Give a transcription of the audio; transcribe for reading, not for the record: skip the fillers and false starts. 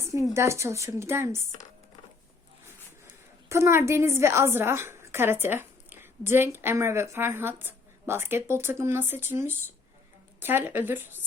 Yasmin, ders çalışıyorum, gider misin? Pınar, Deniz ve Azra karate. Cenk, Emre ve Ferhat basketbol takımına seçilmiş. Kel ölür.